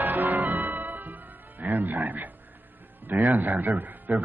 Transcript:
The enzymes. The enzymes, they're